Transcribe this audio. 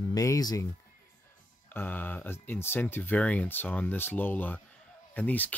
Amazing incentive variants on this Lola, and these